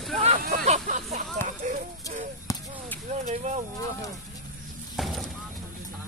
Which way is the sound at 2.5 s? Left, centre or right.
Centre.